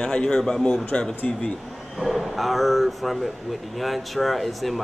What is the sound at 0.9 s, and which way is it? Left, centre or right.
Speech, left.